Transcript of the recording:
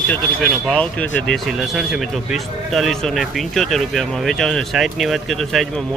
75 રૂપિયાનો ભાવ થયો છે. દેશી લસણ છે મિત્રો, 4575 રૂપિયામાં વેચાણ છે. સાઇઝની વાત કરીએ તો સાઇઝમાં.